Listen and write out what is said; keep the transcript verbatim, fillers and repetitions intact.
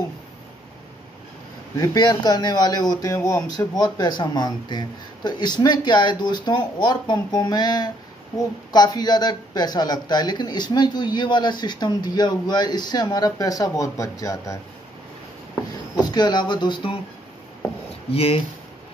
Repair करने वाले होते हैं वो हमसे बहुत पैसा मांगते हैं। तो इसमें क्या है दोस्तों, और पंपों में वो काफ़ी ज़्यादा पैसा लगता है, लेकिन इसमें जो ये वाला सिस्टम दिया हुआ है इससे हमारा पैसा बहुत बच जाता है। उसके अलावा दोस्तों ये।